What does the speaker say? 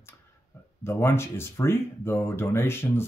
The lunch is free, though donations